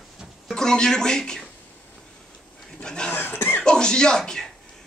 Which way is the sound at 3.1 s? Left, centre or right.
Left.